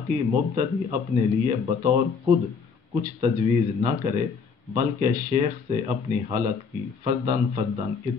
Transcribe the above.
मुब्तदी अपने लिए बतौर खुद कुछ तजवीज़ न करे, बल्कि शेख से अपनी हालत की फ़र्दन फ़र्दन।